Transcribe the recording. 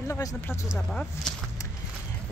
Pilnować na placu zabaw.